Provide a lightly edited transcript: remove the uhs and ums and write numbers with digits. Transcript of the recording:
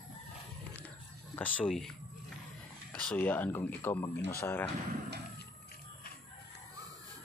Kasoy. Kasuyaan kung ikaw mag-inusara.